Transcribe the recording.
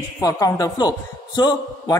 For counterflow. So what